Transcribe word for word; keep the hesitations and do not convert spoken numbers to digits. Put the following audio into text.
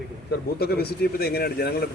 Sir, ബൂത്തൊക്കെ visit ചെയ്യുമ്പോൾ എങ്ങനെയാണ് ജനങ്ങളുടെ?